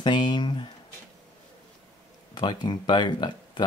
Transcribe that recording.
Theme, Viking boat, that